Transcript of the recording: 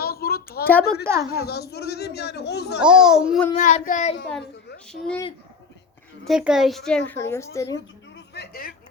Sonra Taha'nın evini Çabuk da. çalacağız. Az sonra dediğim yani 10 saniye. Oo, bunu arkadaşlar. Şimdi tekrar işleyeceğim, şöyle göstereyim. Tıklıyoruz ve ev.